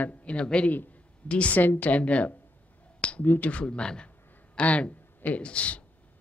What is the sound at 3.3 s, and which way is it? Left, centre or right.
Speech, left.